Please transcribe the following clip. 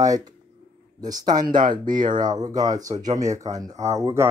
Like the standard bearer regards to Jamaican or regards.